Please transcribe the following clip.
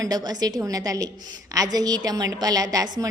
मंडप असे ठेवण्यात आले. आजही त्या मंडपाला दास.